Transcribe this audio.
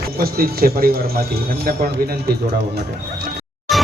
ઉપસ્થિત છે પરિવારમાંથી, એમને પણ વિનંતી જોડાવા માટે.